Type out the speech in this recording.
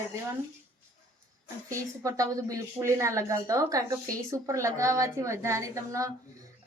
દેવાનું. અને ફેસ ઉપર તો આ બધું બિલકુલ ના લગાવતા હો, કારણ કે ફેસ ઉપર લગાવવાથી વધારે તમને.